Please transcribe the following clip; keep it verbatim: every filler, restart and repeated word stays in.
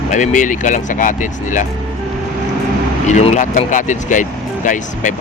Mamimili ka lang sa cottage nila. Yung lahat ng cottage guys, guys.